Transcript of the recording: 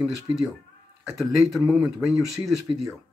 This video at a later moment when you see this video.